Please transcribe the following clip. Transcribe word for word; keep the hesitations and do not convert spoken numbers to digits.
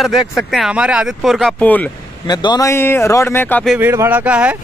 देख सकते हैं हमारे आदित्यपुर का पुल में दोनों ही रोड में काफी भीड़ भड़का है।